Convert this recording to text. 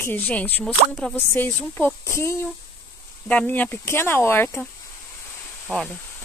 Aqui, gente, mostrando pra vocês um pouquinho da minha pequena horta. Olha.